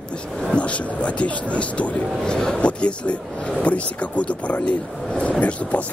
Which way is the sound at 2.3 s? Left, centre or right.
Left.